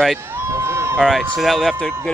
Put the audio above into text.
Right. All right, so that left a good